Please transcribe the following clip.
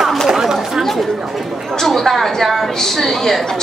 祝大家事业。